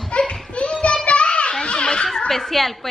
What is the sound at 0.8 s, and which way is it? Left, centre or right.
Children playing, left.